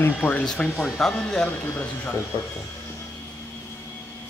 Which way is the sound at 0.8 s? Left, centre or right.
Centre.